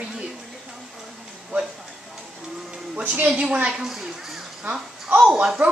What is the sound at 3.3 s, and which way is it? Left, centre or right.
Speech, centre.